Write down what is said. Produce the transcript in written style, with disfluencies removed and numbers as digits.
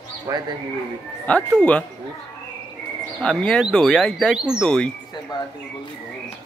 Qual é 10 mil aí? A tua. A minha é 2, aí 10 com 2. Isso é barato no bolo de goma.